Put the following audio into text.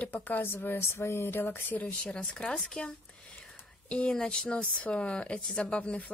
Показываю свои релаксирующие раскраски. И начну с эти забавные.